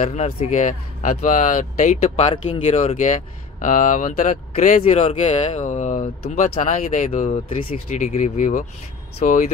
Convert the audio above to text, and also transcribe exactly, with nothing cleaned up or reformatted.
ಲರ್ನರ್ಸಿಗೆ ಅಥವಾ tight parking ಇರೋರಿಗೆ, ಒಂಥರ ಕ್ರೇಜ್ ಇರೋರಿಗೆ ತುಂಬ ಚೆನ್ನಾಗಿದೆ ಇದು three sixty degree view. So ಇದು.